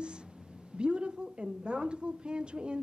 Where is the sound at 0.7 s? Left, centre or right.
Right.